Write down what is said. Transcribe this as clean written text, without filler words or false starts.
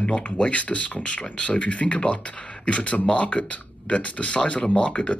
Not waste this constraint. So if you think about if it's a market, that's the size of the market.